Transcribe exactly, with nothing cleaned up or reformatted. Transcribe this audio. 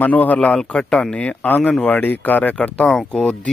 मनोहर लाल खट्टर ने आंगनवाड़ी कार्यकर्ताओं को दी।